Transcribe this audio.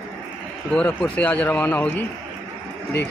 गोरखपुर से आज रवाना होगी। देखिए।